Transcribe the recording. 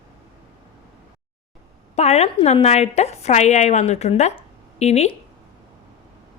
പഴം നന്നായിട്ട് ഫ്രൈ ആയി വന്നിട്ടുണ്ട്. ഇനി